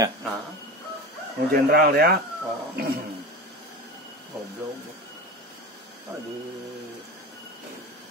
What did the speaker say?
Nah. Nu jenderal ya. Oh. Goblok. Aduh.